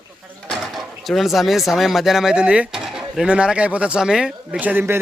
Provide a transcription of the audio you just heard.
చూడండి స్వామి, సమయం మధ్యాహ్నం అవుతుంది, 2:30కి అయిపోతుంది స్వామి భిక్ష దింపేది.